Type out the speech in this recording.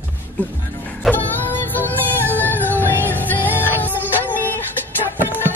Falling for me, I love the way it feels. Money, dropping.